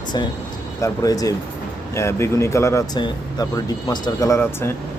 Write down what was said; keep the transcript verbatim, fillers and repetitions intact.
আছে, তারপরে এই যে বেগুনি কালার আছে, তারপরে deep master colour আছে।